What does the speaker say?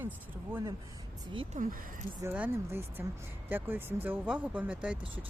З червоним цвітом, з зеленим листям. Дякую всім за увагу. Пам'ятайте, що